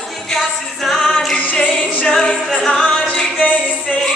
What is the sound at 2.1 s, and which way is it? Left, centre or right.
A capella, centre.